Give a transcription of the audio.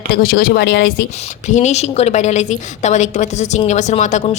ঘষে ঘষে বাড়িয়ে আলাইছি, ফিনিশিং করে বাড়িয়ে আলাইছি। তারপর দেখতে পাচ্ছ চিংড়ি মাছের মাথা কোন।